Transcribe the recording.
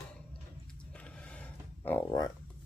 All right.